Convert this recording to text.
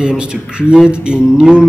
Aims to create a new